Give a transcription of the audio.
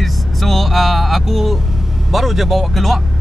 So aku baru je bawa keluar.